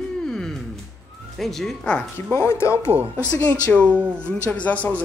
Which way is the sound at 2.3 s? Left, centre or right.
Left.